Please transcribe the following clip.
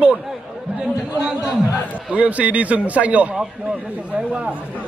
Môn. Tú MC đi rừng xanh rồi.